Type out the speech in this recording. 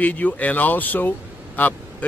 Video and also